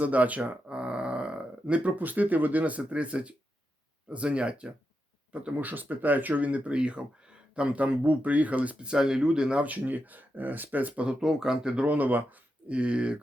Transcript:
Задача не пропустити в 11:30 заняття, тому що спитають, чого він не приїхав. Там приїхали спеціальні люди, навчені, спецпідготовка антидронова і.